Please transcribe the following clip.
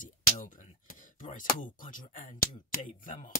Elben, Bryce Hall, Contra Andrew Tate, Vema.